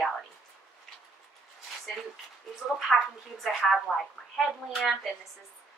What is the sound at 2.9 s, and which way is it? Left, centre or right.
Speech, centre.